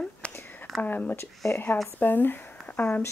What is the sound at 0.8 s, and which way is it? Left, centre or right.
Speech, left.